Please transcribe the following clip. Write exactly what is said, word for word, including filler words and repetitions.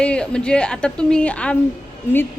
म्हणजे आता तुम्ही आम मी.